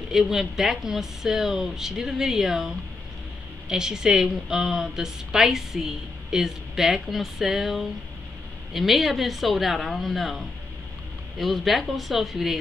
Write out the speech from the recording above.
It went back on sale. She did a video and she said the spicy is back on sale. It may have been sold out, I don't know. It was back on sale a few days.